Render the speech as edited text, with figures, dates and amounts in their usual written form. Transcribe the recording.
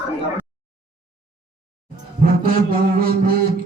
Hotel Pangrambi.